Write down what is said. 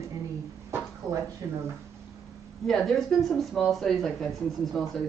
Any collection of? Yeah, there's been some small studies, like I've seen some small studies.